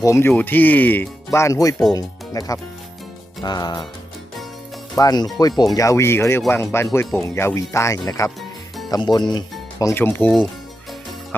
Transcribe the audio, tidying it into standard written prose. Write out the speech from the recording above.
ผมอยู่ที่บ้านห้วยโป่งนะครับ บ้านห้วยโป่งยาวีเขาเรียกว่าบ้านห้วยโป่งยาวีใต้นะครับ ตำบลวังชมพู